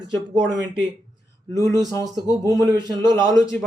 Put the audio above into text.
చెప్పుకోవడం ఏంటి? లూలు సంస్థకు భూముల విషయంలో లాలూచి.